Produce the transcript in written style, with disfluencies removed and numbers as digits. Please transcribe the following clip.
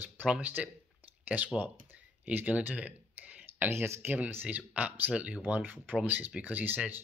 Promised it. Guess what? He's going to do it. And he has given us these absolutely wonderful promises because he says,